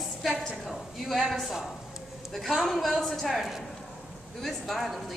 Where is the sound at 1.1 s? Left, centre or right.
Centre.